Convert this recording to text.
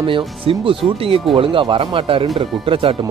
சமயம் சிம்பு ஷூட்டிங்குக்கு ஒழுங்கா வரமாட்டாருன்ற குற்றச்சாட்டு.